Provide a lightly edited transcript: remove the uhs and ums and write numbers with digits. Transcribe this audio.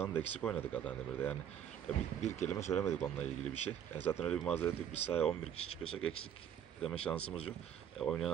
Da eksik oynadık Adana Demir'de. Yani bir kelime söylemedik onunla ilgili bir şey. Yani zaten öyle bir mazeret yok. Biz sahaya 11 kişi çıkıyorsak eksik deme şansımız yok. Oynayan